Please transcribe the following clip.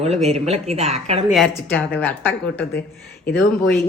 അവള് വരുമ്പോഴൊക്കെ ഇതാക്കണം എന്ന് വിചാരിച്ചിട്ടാ അത് വട്ടം കൂട്ടത്. ഇതും പോയി.